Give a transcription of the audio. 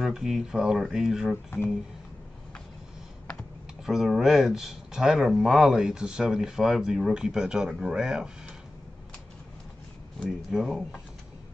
Rookie, Fowler A's rookie. For the Reds, Tyler Mahle to 75, the rookie patch autograph. There you go.